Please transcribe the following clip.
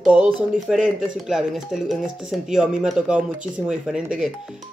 Todos son diferentes y claro, en este sentido a mí me ha tocado muchísimo diferente que